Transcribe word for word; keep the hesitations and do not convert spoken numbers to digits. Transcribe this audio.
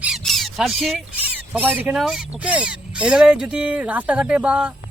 ছাড়ছি, সবাই দেখে নাও। ওকে, এইভাবে যদি রাস্তাঘাটে বা।